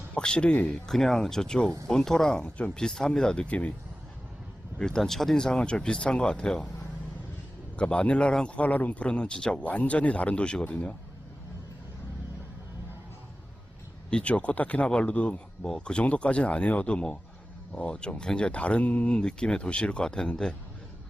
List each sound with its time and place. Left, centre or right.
0.1 s speech: centre
4.8 s speech: centre
7.8 s speech: centre
14.1 s speech: centre